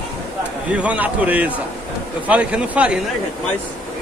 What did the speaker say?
Viva a natureza. Eu falei que eu não faria, né, gente? Mas.